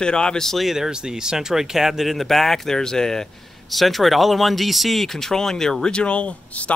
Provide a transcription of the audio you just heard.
Obviously, there's the Centroid cabinet in the back. There's a Centroid all-in-one DC controlling the original